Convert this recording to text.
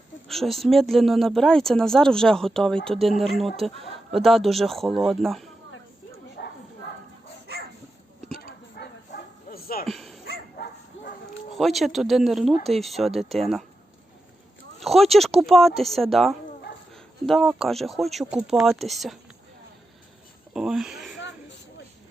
Щось медленно набирається, Назар вже готовий туди нирнути. Вода дуже холодна. Хоче туди нирнути і все, дитина. Хочеш купатися, да? Да, каже, хочу купатися. Ой.